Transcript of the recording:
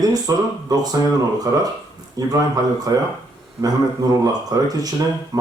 Yedinci soru 97 nolu karar. İbrahim Halil Kaya, Mehmet Nurullah Karakeçili,